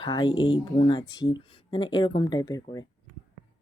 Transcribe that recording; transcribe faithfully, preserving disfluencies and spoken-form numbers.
ভাই, এই বোন আছি, মানে এরকম টাইপের করে।